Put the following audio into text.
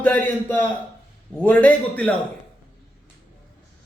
ಜವಾಬ್ದಾರಿ ಅಂತ ವರ್ಡೇ ಗೊತ್ತಿಲ್ಲ ಅವ್ರಿಗೆ.